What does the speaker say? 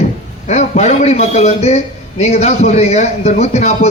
பழங்குடி மக்கள் வந்து நீங்க தான் சொல்றீங்க இந்த 140.